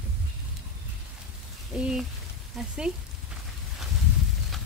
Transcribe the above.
Y así.